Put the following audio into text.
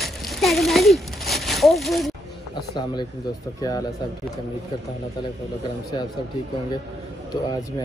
अस्सलाम वालेकुम दोस्तों, क्या हाल है? सब ठीक है? उम्मीद करता हूँ अल्लाह ताला के फज़ल करम से आप सब ठीक होंगे। तो आज मैं